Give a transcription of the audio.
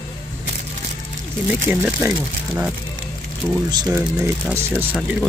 이게 몇 개 몇 다이고 하나, 둘, 셋, 넷, 다섯, 여섯, 일곱.